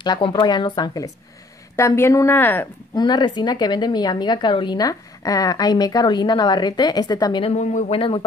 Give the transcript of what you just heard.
La compro allá en Los Ángeles. También una resina que vende mi amiga Carolina, Aime Carolina Navarrete. Este también es muy, muy buena, es muy